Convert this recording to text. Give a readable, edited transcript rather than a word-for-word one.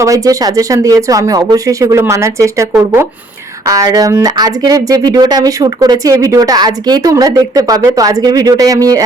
সবাই যে সাজেশন দিয়েছো আমি অবশ্যই সেগুলো মানার চেষ্টা করব। আর আজকের যে ভিডিওটা আমি শ্যুট করেছি, এই ভিডিওটা আজকেই তোমরা দেখতে পাবে। তো আজকের ভিডিওটাই আমি